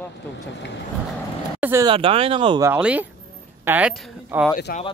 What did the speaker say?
तो चलते हैं। This is a Dino Valley at Islamabad.